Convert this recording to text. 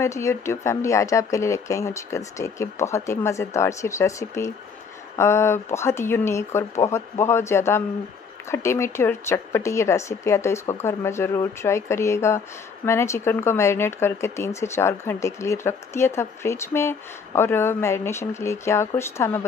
मेरी YouTube family, आज आपके लिए लेके आई हूँ चिकन स्टेक की बहुत ही मज़ेदार सी रेसिपी, बहुत ही यूनिक और बहुत बहुत ज़्यादा खट्टी मीठी और चटपटी ये रेसिपी है, तो इसको घर में ज़रूर ट्राई करिएगा। मैंने चिकन को मैरिनेट करके 3 से 4 घंटे के लिए रख दिया था फ्रिज में, और मैरिनेशन के लिए क्या कुछ था मैं।